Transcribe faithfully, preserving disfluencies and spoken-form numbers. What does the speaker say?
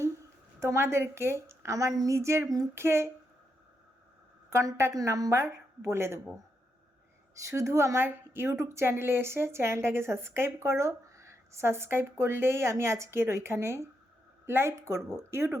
তোমাদেরকে আমার নিজের মুখে কন্ট্যাক্ট নাম্বার বলে দেবো। শুধু আমার ইউটিউব চ্যানেলে এসে চ্যানেলটাকে সাবস্ক্রাইব করো। সাবস্ক্রাইব করলেই আমি আজকের ওইখানে লাইভ করব ইউটিউব।